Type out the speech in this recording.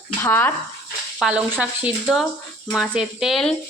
ভাত, পালং শাক সিদ্ধ, মাছের তেল।